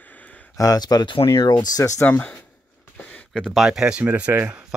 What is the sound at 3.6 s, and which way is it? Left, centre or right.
Speech, centre.